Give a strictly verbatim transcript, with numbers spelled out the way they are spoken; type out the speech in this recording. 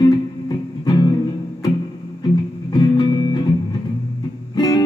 (no speech)